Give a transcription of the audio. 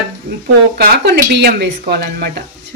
పోక కొన్ని బియ్యం వేసుకోవాలన్నమాట.